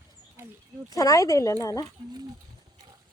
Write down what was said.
ಚೆನ್ನಾಗಿದೆ ಇಲ್ಲೆಲ್ಲ ಅಲ್ಲ.